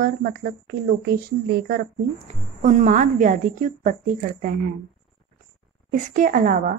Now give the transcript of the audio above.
मतलब कि लोकेशन लेकर अपनी उन्माद व्याधि की उत्पत्ति करते हैं। इसके अलावा।